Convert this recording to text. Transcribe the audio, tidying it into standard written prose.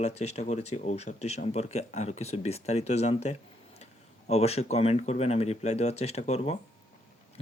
চেষ্টা করেছি। ঔষধটি সম্পর্কে আরও কিছু বিস্তারিত জানতে অবশ্যই কমেন্ট করবেন, আমি রিপ্লাই দেওয়ার চেষ্টা করব।